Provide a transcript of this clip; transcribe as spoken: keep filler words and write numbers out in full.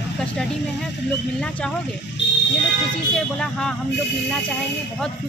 Custody में है, तुम लोग मिलना चाहोगे? ये लोग खुशी से बोला हाँ हम लोग मिलना चाहेंगे, बहुत खुश।